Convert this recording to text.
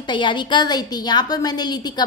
तैयारी कर रही थी। यहाँ पर मैंने ली थी।